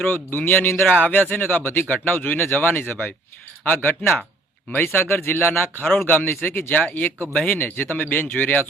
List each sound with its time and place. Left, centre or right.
0.1 s speech: left
0.9 s speech: left
1.1 s speech: left